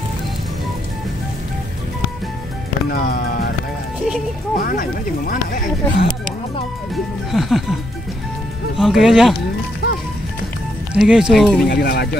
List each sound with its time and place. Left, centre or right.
2.9 s music: left
4.6 s speech: left
7.2 s speech: centre
8.7 s speech: centre
9.8 s music: left
10.9 s speech: centre
11.6 s speech: left